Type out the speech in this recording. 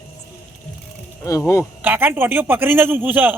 હું? કાકાને ટોટીઓ પકડીને જ ઊંઘું છે.